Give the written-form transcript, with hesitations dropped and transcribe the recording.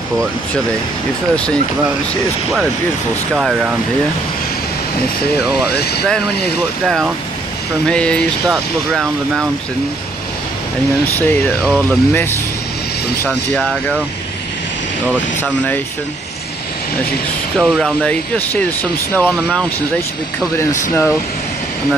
Airport in Chile. You first thing you come out and see it's quite a beautiful sky around here. You see it all like this. But then when you look down from here, you start to look around the mountains, and you're going to see that all the mist from Santiago, all the contamination. As you go around there, you just see there's some snow on the mountains. They should be covered in snow, and they're